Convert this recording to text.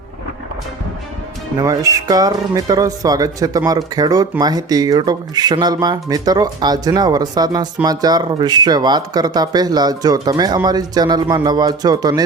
નમસ્કાર મિત્રો, સ્વાગત છે તમારું ખેડૂત માહિતી યુટ્યુબ ચેનલમાં. મિત્રો, આજના વરસાદના સમાચાર વિશે વાત કરતા પહેલાં જો તમે અમારી ચેનલમાં નવા છો તો.